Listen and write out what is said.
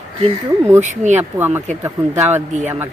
কিন্তু মৌসুমী আপু আমাকে তখন দাওয়াত দিয়ে আমাকে।